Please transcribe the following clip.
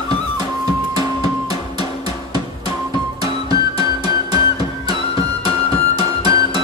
(no speech)